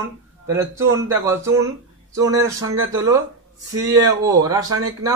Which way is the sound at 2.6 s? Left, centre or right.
Right.